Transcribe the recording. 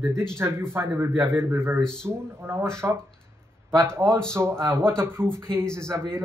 The digital viewfinder will be available very soon on our shop, but also a waterproof case is available.